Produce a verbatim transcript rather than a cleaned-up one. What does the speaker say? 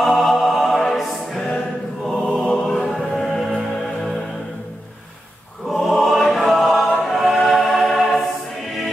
Rajskem dvore. Ko.